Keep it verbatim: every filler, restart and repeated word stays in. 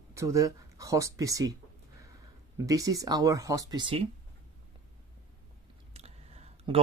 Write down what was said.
To the host P C. This is our host P C. Go.